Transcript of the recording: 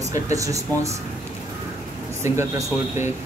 इसका touch response single press hold पे।